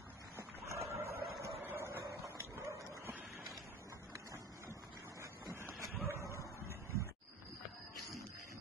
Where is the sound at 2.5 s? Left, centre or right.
Right.